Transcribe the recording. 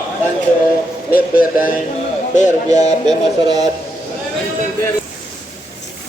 500, 1, 2, 3, 2 રૂપિયા, બેમાં શરત.